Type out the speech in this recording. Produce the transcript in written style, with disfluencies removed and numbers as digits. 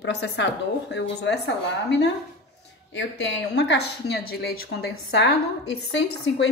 Processador, eu uso essa lâmina. Eu tenho uma caixinha de leite condensado e 150